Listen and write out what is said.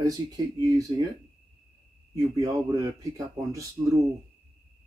As you keep using it, you'll be able to pick up on just little